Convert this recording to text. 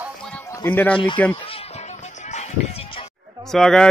Indian Army camp. So guys.